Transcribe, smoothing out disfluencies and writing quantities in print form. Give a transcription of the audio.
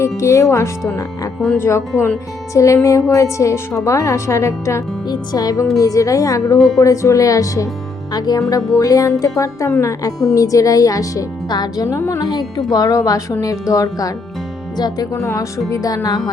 কেউ আসতো না। এখন যখন ছেলে মেয়ে হয়েছে সবার আসার একটা ইচ্ছা এবং নিজেরাই আগ্রহ করে চলে আসে। আগে আমরা বলে আনতে পারতাম না, এখন নিজেরাই আসে। তার জন্য মনে হয় একটু বড় বাসনের দরকার, যাতে কোনো অসুবিধা না হয়।